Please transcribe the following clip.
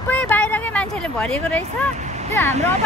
सबै बाहिरकै मान्छेले भरिएको रहेछ। त्यो हाम्रो।